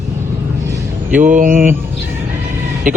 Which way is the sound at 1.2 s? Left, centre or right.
Right.